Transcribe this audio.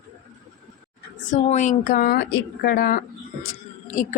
So ఇంకా ఇక్కడ.